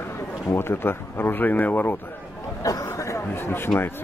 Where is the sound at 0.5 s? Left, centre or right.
Left.